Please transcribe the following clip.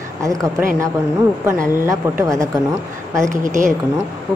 அதுக்கப்புறம் என்ன பண்ணணும், உப்பை நல்லா போட்டு வதக்கணும். வதக்கிக்கிட்டே இருக்கணும்.